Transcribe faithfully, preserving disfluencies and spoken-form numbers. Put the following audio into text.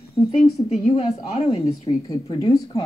Who thinks that the U S auto industry could produce cars.